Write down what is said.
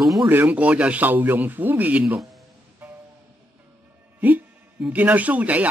老母兩個就愁容苦面喎。咦？唔見阿蘇仔啊？